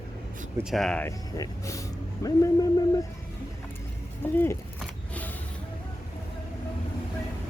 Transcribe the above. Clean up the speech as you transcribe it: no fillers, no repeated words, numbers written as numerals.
ผู้ชายนี่ มามามามามา นี่